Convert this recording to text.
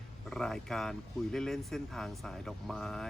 รายการคุยเล่นๆเส้นทางสายดอกไม้